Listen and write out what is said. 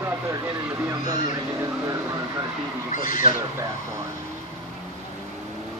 Out there again in the BMW making his third run, trying to see if he can put together a fast run.